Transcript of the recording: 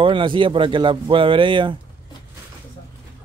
En la silla para que la pueda ver ella.